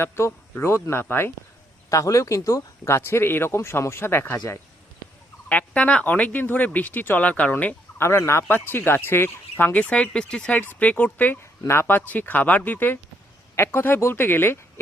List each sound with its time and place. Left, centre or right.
0.0 s speech: left
1.9 s speech: left
5.5 s speech: left
7.9 s speech: left
8.5 s speech: left
9.7 s speech: left
10.1 s speech: centre
10.5 s speech: left
11.6 s speech: left
11.9 s speech: left
13.6 s speech: left